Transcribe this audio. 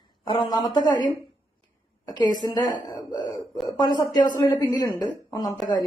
കാരണം ഒന്നാമത്തെ കാര്യം, കേസിന്റെ പല സത്യാവസ്ഥകളുടെ പിന്നിലുണ്ട്. ഒന്നാമത്തെ കാര്യം.